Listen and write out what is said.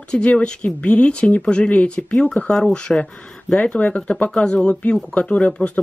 Девочки, берите, не пожалеете. Пилка хорошая. До этого я как-то показывала пилку, которая просто